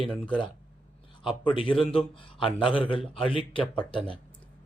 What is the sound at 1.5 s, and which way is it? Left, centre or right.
Speech, left.